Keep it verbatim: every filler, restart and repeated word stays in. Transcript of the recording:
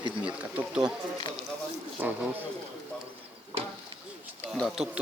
Відмітка. Тобто, Угу. да, тобто.